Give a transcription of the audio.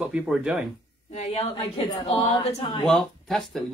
What people are doing. And I yell at my kids all the time. Well, test it.